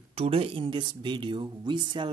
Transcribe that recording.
Today in this video we shall